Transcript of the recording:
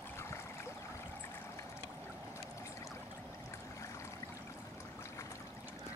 (no speech)